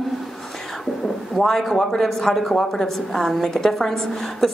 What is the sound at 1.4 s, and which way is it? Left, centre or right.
Speech, centre.